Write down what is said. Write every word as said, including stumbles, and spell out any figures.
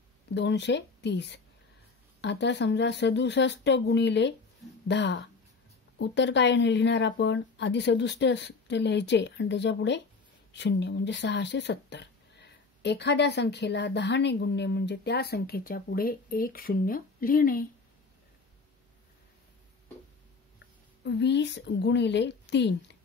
दोनशे तीस. आता समजा सदुसष्ट गुणिले दहा, उत्तर काय लिहिणार आपण? आधी सदुसष्ट लिहायचे आणि त्याच्या पुढे शून्य, म्हणजे सहाशे सत्तर. एखाद्या संख्येला दहाने गुणणे म्हणजे त्या संख्येच्या पुढे एक शून्य लिहिणे. वीस गुणिले तीन.